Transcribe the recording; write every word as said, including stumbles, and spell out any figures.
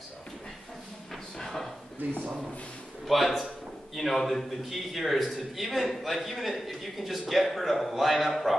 So, so. At least some. But, you know, the, the key here is to even, like, even if you can just get her to line up properly.